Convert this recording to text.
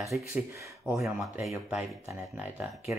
Ja siksi ohjelmat ei ole päivittäneet näitä.